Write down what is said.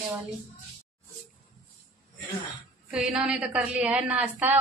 वाली। तो इन्होंने तो कर लिया है नाश्ता।